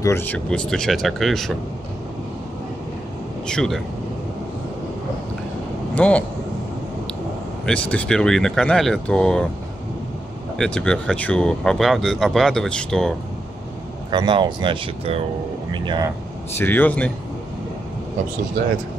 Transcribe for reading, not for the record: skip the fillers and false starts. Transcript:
Дождичек будет стучать о крышу. Чудо. Но если ты впервые на канале, то я тебе хочу обрадовать, что канал, значит, у меня серьезный, обсуждает.